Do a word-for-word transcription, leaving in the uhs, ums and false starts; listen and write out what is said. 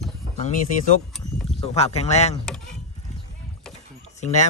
ມັງມີສີສຸກ สุขภาพแข็งแรง สิ่งใด